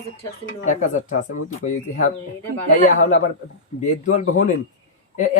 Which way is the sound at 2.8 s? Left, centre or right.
Left.